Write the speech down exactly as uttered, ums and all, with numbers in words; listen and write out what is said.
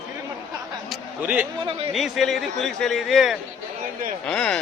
ಕುರಿ ನೀ ಸೇಲಿಗಿದೆ, ಕುರಿಗೆ ಸೇಲಿಗಿದೆ. ಹಾ.